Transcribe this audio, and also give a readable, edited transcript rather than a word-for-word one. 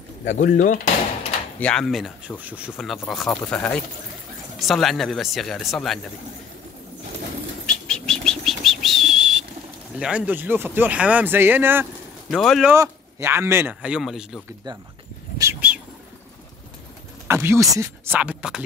أقول له يا عمنا، شوف شوف شوف النظرة الخاطفة هاي. صلي على النبي بس يا غالي، صلي على النبي. اللي عنده جلوف طيور حمام زينا نقول له يا عمنا، هي ام الجلوف قدامك. أبو يوسف صعب التقليد.